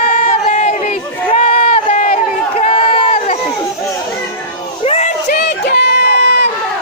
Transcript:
Baby, cry, baby, cry, baby. You're a chicken!